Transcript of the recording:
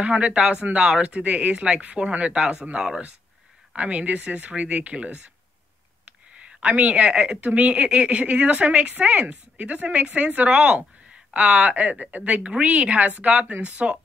$100,000 today is like $400,000. I mean, this is ridiculous. I mean, to me, it doesn't make sense. It doesn't make sense at all. The greed has gotten so